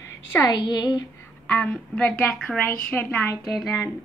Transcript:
Show you the decoration I did.